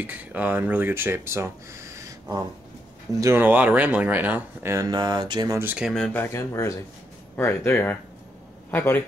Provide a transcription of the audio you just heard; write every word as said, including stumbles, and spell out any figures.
Uh, in really good shape. So um, I'm doing a lot of rambling right now, and uh, J-Mo just came in back in. Where is he? Where are you? There you are. Hi, buddy.